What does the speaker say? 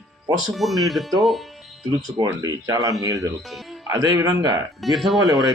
పసుపు నీటితో తుడుచుకోండి, చాలా మేలు జరుగుతుంది. అదేవిధంగా విధవలు ఎవరైతే